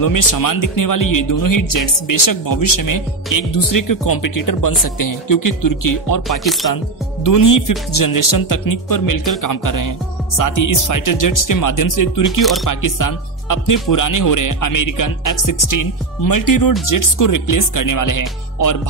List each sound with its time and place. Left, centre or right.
0.0 s speech: left
6.2 s music: centre
7.9 s speech: left
12.4 s music: centre
12.6 s speech: left